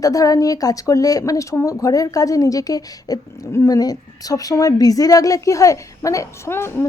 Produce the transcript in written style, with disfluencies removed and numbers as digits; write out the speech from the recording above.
চিন্তাধারা নিয়ে কাজ করলে, মানে ঘরের কাজে নিজেকে মানে সবসময় বিজি রাখলে কী হয়, মানে।